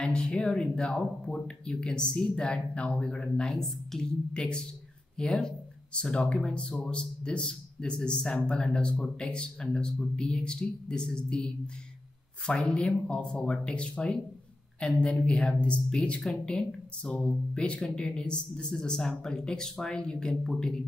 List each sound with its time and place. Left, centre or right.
0.0 s speech: centre
3.4 s a woman's voice: centre
4.0 s speech: centre
12.4 s speech: centre